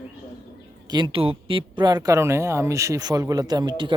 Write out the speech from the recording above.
কিন্তু পিঁপড়ার কারণে আমি সেই ফলগুলোতে আমি টিকা।